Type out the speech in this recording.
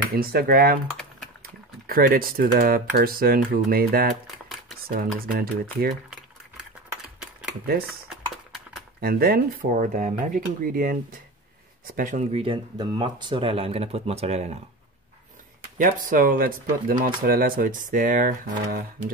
Instagram. Credits to the person who made that. So I'm just gonna do it here, like this. And then for the magic ingredient, special ingredient, the mozzarella. I'm gonna put mozzarella now. Yep, so let's put the mozzarella so it's there. I'm